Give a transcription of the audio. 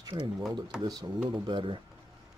Try and weld it to this a little better.